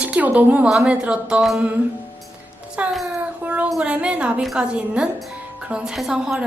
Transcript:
시키고 너무 마음에 들었던 짜잔! 홀로그램에 나비까지 있는 그런 세상 화려한.